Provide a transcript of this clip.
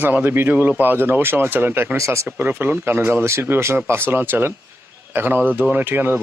আমাদের ভিডিওগুলো পাওয়ার জন্য অবশ্যই আমার চ্যানেলটা এখনই সাবস্ক্রাইব করে ফেলুন, কারণ এটা আমাদের শিল্পী ফ্যাশনের পার্সোনাল চ্যানেল। এখন আমাদের দোকানের ঠিকানা।